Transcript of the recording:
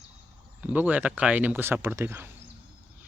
बघूया आता काय नेमकं सापडते का.